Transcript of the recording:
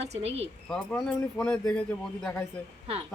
হচ্ছে নাকি? ধরা পড়ে না, এমনি ফোনে দেখেছে, বৌদি দেখাইছে। হ্যাঁ।